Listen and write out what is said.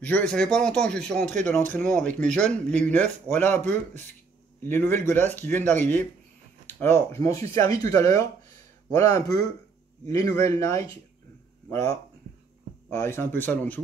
Ça fait pas longtemps que je suis rentré dans l'entraînement avec mes jeunes, les U9. Voilà un peu les nouvelles godasses qui viennent d'arriver. Alors, je m'en suis servi tout à l'heure. Voilà un peu les nouvelles Nike. Voilà. Ah, c'est un peu sale en dessous.